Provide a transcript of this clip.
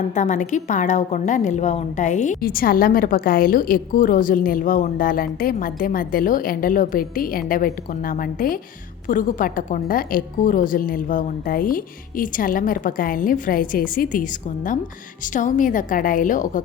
అంతా మనకి పాడవకుండా నిల్వ ఉంటాయి. ఈ చల్ల మిరపకాయలు ఎక్కువ రోజులు నిల్వ ఉండాలంటే మధ్య మధ్యలో ఎండలో పెట్టి ఎండబెట్టుకున్నామంటే పురుగు పట్టకుండా ఎక్కువ రోజులు నిల్వ ఉంటాయి. ఈ చల్ల మిరపకాయల్ని ఫ్రై చేసి తీసుకుందాం. స్టవ్ మీద కడాయిలో ఒక